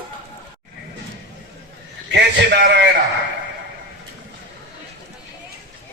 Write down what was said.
KC Narayana.